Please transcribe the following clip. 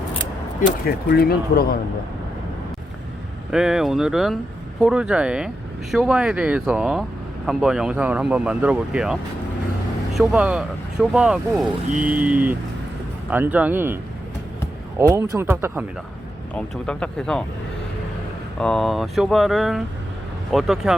이렇게 돌리면 돌아가는 거야. 네, 오늘은 포르자의 쇼바에 대해서 한번 영상을 한번 만들어 볼게요. 쇼바하고 이 안장이 엄청 딱딱합니다. 엄청 딱딱해서 쇼바를 어떻게